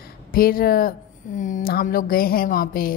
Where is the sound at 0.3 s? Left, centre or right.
Left.